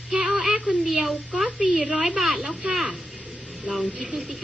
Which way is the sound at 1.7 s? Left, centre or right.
Centre.